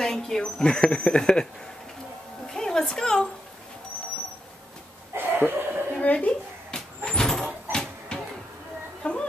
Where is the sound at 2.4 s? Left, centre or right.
Centre.